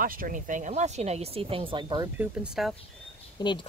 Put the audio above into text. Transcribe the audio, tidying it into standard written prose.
Washed or anything, unless, you know, you see things like bird poop and stuff. You need to